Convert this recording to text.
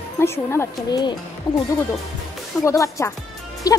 আমার সোনা বাচ্চা রে, গোদো গোদো গোদো বাচ্চা। কি?